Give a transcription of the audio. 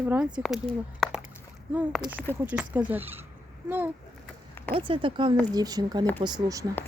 Вранці ходила. Ну, і що ти хочеш сказати? Ну, оце така в нас дівчинка непослушна.